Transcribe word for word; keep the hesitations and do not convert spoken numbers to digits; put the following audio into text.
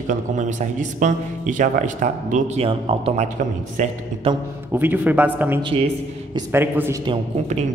Como uma mensagem de spam e já vai estar bloqueando automaticamente, certo? Então, o vídeo foi basicamente esse. Espero que vocês tenham compreendido.